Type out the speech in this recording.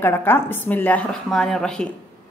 കടക്കാം. ബിസ്മില്ലാഹിർ റഹ്മാനിർ റഹീം.